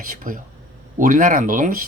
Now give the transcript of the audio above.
싶어요. 우리나라 노동시.